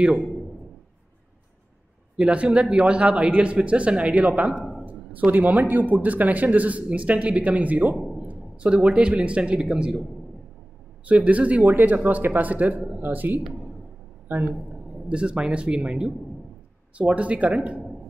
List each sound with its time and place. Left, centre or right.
2.1 s a man's voice: centre
7.9 s a man's voice: centre
8.3 s a man's voice: centre
11.1 s a man's voice: right
15.0 s a man's voice: centre